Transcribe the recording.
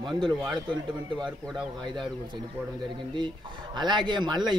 మందులు వాడుతున్నటువంటి వారు కూడా ఒక 5-6 చనిపోవడం జరిగింది. అలాగే మళ్ళీ.